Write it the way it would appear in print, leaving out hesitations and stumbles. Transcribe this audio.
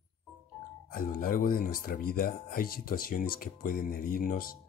A lo largo de nuestra vida hay situaciones que pueden herirnos.